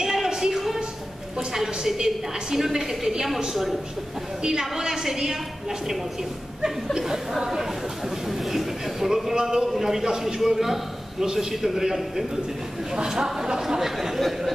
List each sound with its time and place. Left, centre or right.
0.0 s a sound: centre
1.5 s a woman's voice: centre
9.3 s a woman's voice: centre